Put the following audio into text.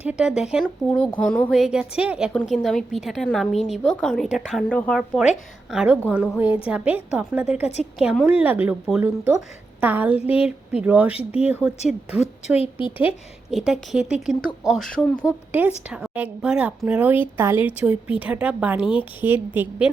পিঠেটা দেখেন পুরো ঘন হয়ে গেছে। এখন কিন্তু আমি পিঠাটা নামিয়ে নিব, কারণ এটা ঠান্ডা হওয়ার পরে আরও ঘন হয়ে যাবে। তো আপনাদের কাছে কেমন লাগলো বলুন তো? তালের রস দিয়ে হচ্ছে দুধ পিঠে, এটা খেতে কিন্তু অসম্ভব টেস্ট। একবার আপনারাও এই তালের চই পিঠাটা বানিয়ে খেয়ে দেখবেন।